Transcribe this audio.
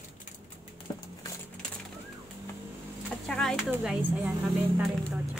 At saka ito guys, ayan, mabenta rin to.